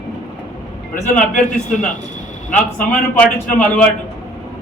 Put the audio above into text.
ప్రజలను అభ్యర్థిస్తున్నా, నాకు సమయం పాటించడం అలవాటు.